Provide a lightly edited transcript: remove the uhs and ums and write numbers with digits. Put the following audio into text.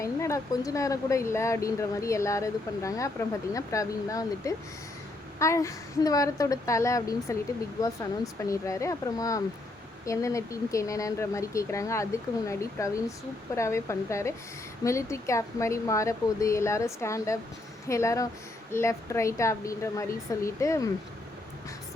என்னடா கொஞ்ச நேரம் கூட இல்லை அப்படின்ற மாதிரி எல்லோரும் இது பண்ணுறாங்க. அப்புறம் பார்த்திங்கன்னா பிரவீன் தான் வந்துட்டு இந்த வாரத்தோட தலை அப்படின்னு சொல்லிட்டு Bigg Boss announce பண்ணிடுறாரு. அப்புறமா எந்தெந்த டீமுக்கு என்னென்னன்ற மாதிரி கேட்குறாங்க. அதுக்கு முன்னாடி பிரவீன் சூப்பராகவே பண்ணுறாரு. மிலிட்ரி கேப் மாதிரி மாறப்போகுது, எல்லோரும் ஸ்டாண்டப், எல்லோரும் லெஃப்ட் ரைட்டா அப்படின்ற மாதிரி சொல்லிட்டு.